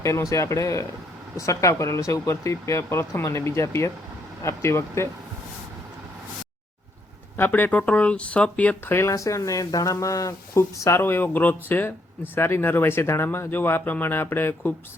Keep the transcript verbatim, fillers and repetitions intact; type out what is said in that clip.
આપેલું છે, આપણે છંટકાવ કરેલો છે ઉપરથી પ્રથમ અને બીજા પિયત આપતી વખતે. આપણે ટોટલ છ પિયત થયેલા છે અને ધાણામાં ખૂબ સારો એવો ગ્રોથ છે, સારી નરવાઈ છે ધાણામાં. જો આ પ્રમાણે આપણે ખૂબ.